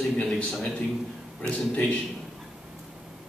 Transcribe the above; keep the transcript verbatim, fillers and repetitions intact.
And exciting presentation.